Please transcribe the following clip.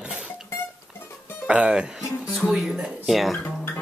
School year, that is. Yeah.